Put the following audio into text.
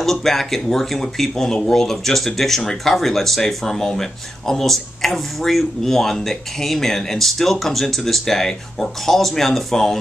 Look back at working with people in the world of just addiction recovery, let's say for a moment, almost everyone that came in and still comes into this day or calls me on the phone.